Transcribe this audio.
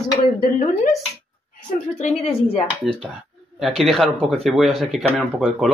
Zuɣ ibeddel llun-nnes, ḥsen bac tɣimi d aziza. Ya está. Aquí dejar un poco de cebolla, o sea que cambia un poco de color.